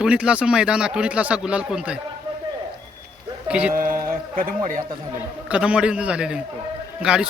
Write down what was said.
आठवणीतला असं मैदान, आठवणीतला असा गुलाल कोणता आहे की जे कदमवाडी आता झालेली. कदमवाडी झालेली आहे. गाडी.